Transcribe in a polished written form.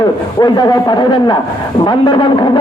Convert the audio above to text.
ওই জায়গায় পাঠাইবেন না। বান্দরবান।